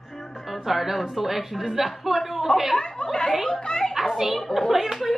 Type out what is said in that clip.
I'm sorry, that was so extra just now. Okay. I see you. Play.